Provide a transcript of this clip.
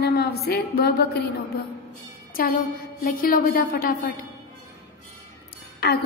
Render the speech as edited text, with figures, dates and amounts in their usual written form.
આવશે બ, બકરીનો બ. ચાલો લખી લો બધા ફટાફટ.